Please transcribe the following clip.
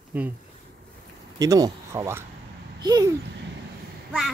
嗯，一动，好吧。